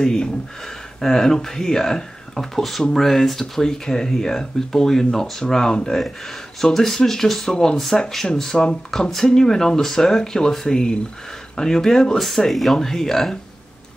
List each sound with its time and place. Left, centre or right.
0.0 s speech: centre
12.4 s speech: centre